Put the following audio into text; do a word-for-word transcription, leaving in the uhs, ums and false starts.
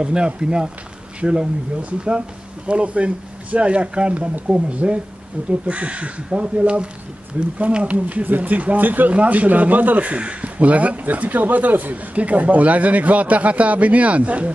אבני הפינה של האוניברסיטה. בכל אופן, זה היה כאן במקום הזה, אותו טקס שסיפרתי עליו, ומכאן אנחנו נמשיך לנקודה האחרונה שלנו. תיק ארבעת אלפים. זה תיק ארבעת אלפים. אולי זה נקבר תחת הבניין.